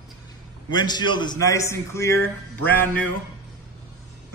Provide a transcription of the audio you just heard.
Windshield is nice and clear, brand new.